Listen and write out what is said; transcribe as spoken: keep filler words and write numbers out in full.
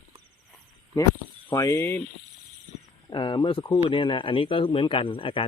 เนี่ยหอย เอ่อเมื่อสักครู่เนี่ยนะอันนี้ก็เหมือนกันอาการ